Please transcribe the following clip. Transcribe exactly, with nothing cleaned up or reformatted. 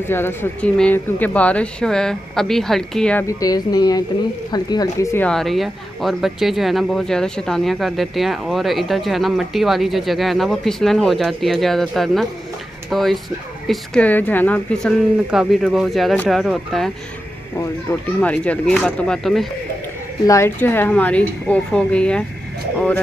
ज़्यादा सच्ची में, क्योंकि बारिश जो है अभी हल्की है, अभी तेज़ नहीं है इतनी, हल्की हल्की सी आ रही है। और बच्चे जो है ना बहुत ज़्यादा शैतानियाँ कर देते हैं। और इधर जो है ना मिट्टी वाली जो जगह है ना वो फिसलन हो जाती है ज़्यादातर ना, तो इस इसके जो है ना फिसलन का भी बहुत ज़्यादा डर होता है। और रोटी हमारी जल गई बातों बातों में। लाइट जो है हमारी ऑफ हो गई है और।